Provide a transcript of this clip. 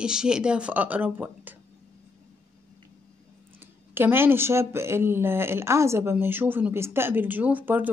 الشيء ده في أقرب وقت. كمان الشاب الأعزب لما يشوف إنه بيستقبل ضيوف برضو.